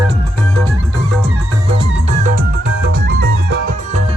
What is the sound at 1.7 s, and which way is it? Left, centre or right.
Music, right.